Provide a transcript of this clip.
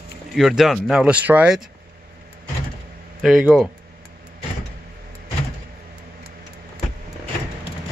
You're done. Now let's try it. There you go.